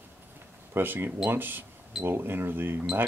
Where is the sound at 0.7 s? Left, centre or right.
Right.